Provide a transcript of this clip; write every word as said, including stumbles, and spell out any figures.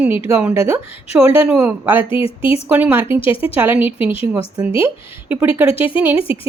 నీట్గా ఉండదు. షోల్డర్ అలా తీసుకొని మార్కింగ్ చేస్తే చాలా నీట్ ఫినిషింగ్ వస్తుంది. ఇప్పుడు ఇక్కడ వచ్చేసి నేను సిక్స్.